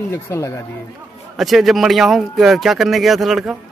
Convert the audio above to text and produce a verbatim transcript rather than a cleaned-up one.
Injection लगा दिए। अच्छा, जब मड़ियाहूँ क्या करने गया था लड़का?